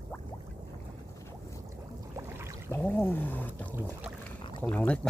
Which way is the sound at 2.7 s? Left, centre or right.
Centre.